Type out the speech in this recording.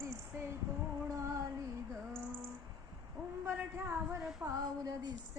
दिसते कोण आली ग, उंबरठ्यावर पाऊल दिसते.